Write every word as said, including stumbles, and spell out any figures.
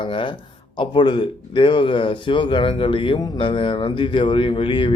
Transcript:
அப்பொழுது தேவ சிவகணங்களையும் நந்தி தேவரையும் வெளியே.